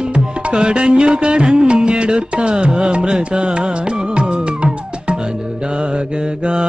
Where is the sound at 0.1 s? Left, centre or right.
Right.